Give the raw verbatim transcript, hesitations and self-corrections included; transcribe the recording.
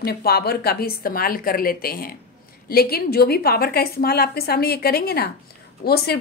अपने पावर का भी इस्तेमाल कर लेते हैं, लेकिन जो भी पावर का इस्तेमाल आपके सामने ये करेंगे ना, वो सिर्फ।